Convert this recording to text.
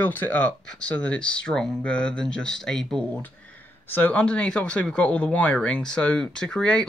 Built it up so that it's stronger than just a board. So underneath, obviously, we've got all the wiring. So to create